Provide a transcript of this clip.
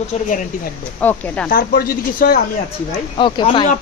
বছর গ্যারান্টি থাকবে। ওকে, ডান। তারপর যদি কিছু হয় আমি আছি ভাই। ওকে, আমিও।